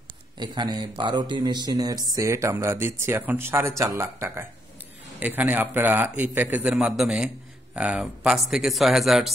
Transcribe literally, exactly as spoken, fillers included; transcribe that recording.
এখানে বারোটি মেশিনের সেট আমরা দিচ্ছি এখন সাড়ে চার লাখ টাকায়। এখানে আপনারা এই প্যাকেজের মাধ্যমে পাঁচ থেকে ছয় হাজার।